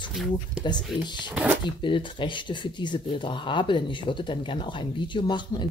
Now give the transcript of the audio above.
Zu, dass ich die Bildrechte für diese Bilder habe, denn ich würde dann gerne auch ein Video machen, in